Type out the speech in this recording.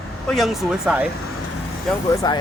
ก็ยังสวยใส ยังสวยใส